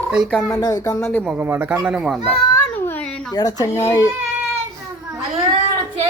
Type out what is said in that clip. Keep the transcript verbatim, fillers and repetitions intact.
ഈ കണ്ണന്റെ കണ്ണന്റെ മുഖം വേണ്ട, കണ്ണനും വേണ്ട. എടാ ചെങ്ങായി.